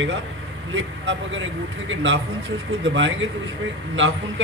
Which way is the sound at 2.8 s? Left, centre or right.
Right.